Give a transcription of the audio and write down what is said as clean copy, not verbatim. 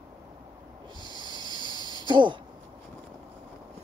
そう。